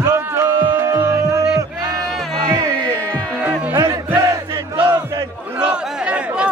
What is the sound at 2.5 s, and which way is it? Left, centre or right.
Music, right.